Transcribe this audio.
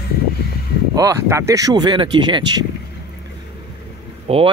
Ó, tá até chovendo aqui, gente. Olha.